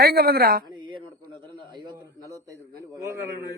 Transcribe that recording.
ಹೆಂಗ ಬಂದ್ರ? ಏನ್ ಮಾಡ್ಕೊಂಡು ಹೋದ್ರೆ 50 45 ಮೇಲೆ ಹೋಗಲ್ಲ.